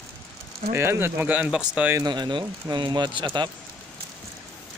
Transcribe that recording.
Ayan, at mag-unbox tayo ng Match Attack.